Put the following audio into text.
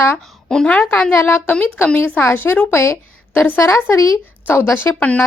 उन्हाळ कांद्याला कमीत कमी 600 रुपये तर सरासरी 1450.